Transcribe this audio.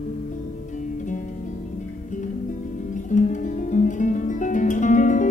(no speech)